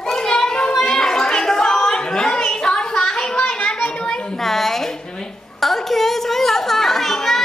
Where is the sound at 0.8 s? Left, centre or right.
Centre.